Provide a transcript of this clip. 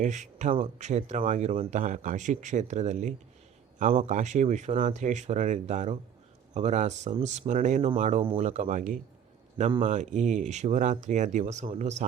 ಶ್ರೇಷ್ಠ ಕ್ಷೇತ್ರವಾಗಿರುವಂತಹ ಕಾಶಿ ಕ್ಷೇತ್ರದಲ್ಲಿ ಯಾವ ಕಾಶಿ ವಿಶ್ವನಾಥೇಶ್ವರರಿದ್ದಾರೋ ಅವರ ಸಂಸ್ಮರಣೆಯನ್ನು ಮಾಡುವ ಮೂಲಕವಾಗಿ ನಮ್ಮ ಈ ಶಿವರಾತ್ರಿಯ ದಿವಸವನ್ನು.